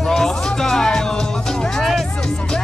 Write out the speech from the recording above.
Raw Styles.